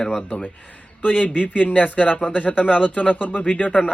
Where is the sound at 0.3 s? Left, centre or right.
Left.